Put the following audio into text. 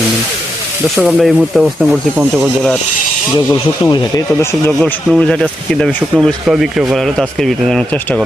দর্শক, আমরা এই মুহূর্তে অবস্থান করছি পঞ্চগড় জেলার জগদল শুকনো মরিচ হাটে। তো দর্শক, জগদল শুকনো মরিচ হাটে আজকে কী দামে শুকনো মরিচ ক্রয় বিক্রয় করা হলো, তো আজকের ভিডিও জানার চেষ্টা করব।